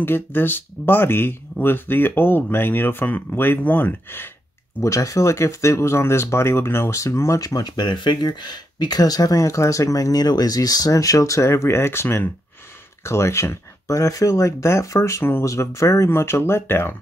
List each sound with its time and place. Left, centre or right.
0.0 s speech: left
4.8 s speech: left
6.9 s speech: left
7.3 s speech: left
8.9 s speech: left
13.8 s speech: left
16.1 s speech: left